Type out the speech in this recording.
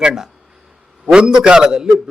ಒಂದು ಕಾಲದಲ್ಲಿ.